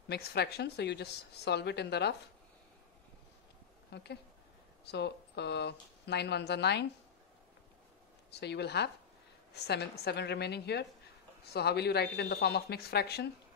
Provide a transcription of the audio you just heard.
Mixed fraction. So you just solve it in the rough. Okay, so 9 ones are 9. So you will have 7 remaining here. So how will you write it in the form of mixed fraction?